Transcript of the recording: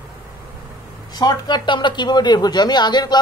শর্টকাটটা আমরা কিভাবে ডিরাইভ করছি? আমি আগের ক্লাস।